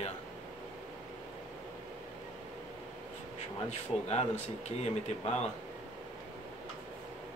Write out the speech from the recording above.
Chamada de folgada, não sei o que, ia meter bala.